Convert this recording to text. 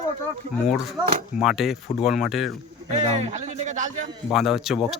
মোড় মাঠে, ফুটবল মাঠে একদম বাঁধা হচ্ছে বক্স।